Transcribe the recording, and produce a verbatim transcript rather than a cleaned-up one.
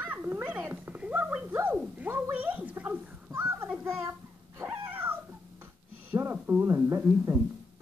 Five minutes? What do we do? What do we eat? I'm starving to death. Help! Shut up, fool, and let me think.